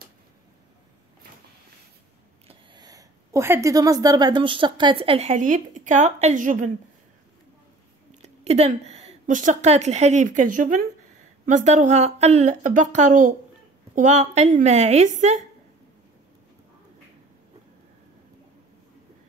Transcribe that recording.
أحدد مصدر بعض مشتقات الحليب كالجبن. إذن مشتقات الحليب كالجبن مصدرها البقر والماعز.